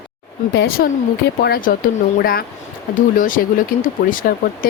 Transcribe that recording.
বেসন মুখে পড়া যত নোংরা ধুলো সেগুলো কিন্তু পরিষ্কার করতে।